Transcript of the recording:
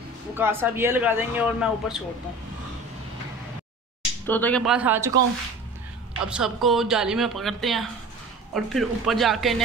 वकास साहब ये लगा देंगे और मैं ऊपर छोड़ता हूँ। तोते के पास आ चुका हूँ, अब सबको जाली में पकड़ते हैं और फिर ऊपर जाके इन्हें।